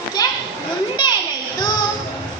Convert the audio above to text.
ಮುಂದೇನಾಯ್ತು?